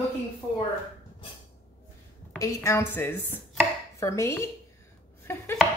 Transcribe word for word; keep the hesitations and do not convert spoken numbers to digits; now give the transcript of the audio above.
Looking for eight ounces for me.